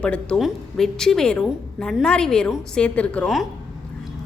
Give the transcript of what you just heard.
படுத்தும் வெற்றி வேரும் நன்னாரி வேரும் சேர்த்துருக்குறோம்.